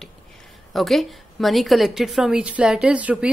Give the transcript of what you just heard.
Okay, money collected from each flat is